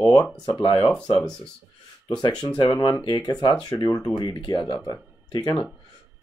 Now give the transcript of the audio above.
और supply of services. तो section 7(1)(a) के साथ शेड्यूल 2 रीड किया जाता है, ठीक है ना।